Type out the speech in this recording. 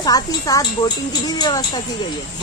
साथ ही साथ बोटिंग की भी व्यवस्था की गई है।